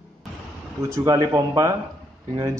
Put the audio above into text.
7 kali pompa dengan